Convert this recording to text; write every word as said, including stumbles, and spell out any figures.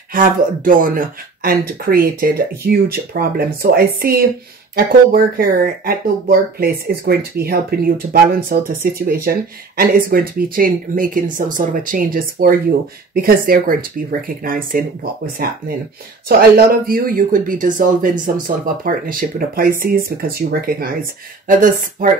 have done and created huge problems. So I see a co-worker at the workplace is going to be helping you to balance out the situation and is going to be change, making some sort of a changes for you because they're going to be recognizing what was happening. So a lot of you, you could be dissolving some sort of a partnership with a Pisces because you recognize that this partner.